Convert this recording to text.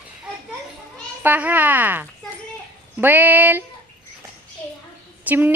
पहा, बैल, चिमणी.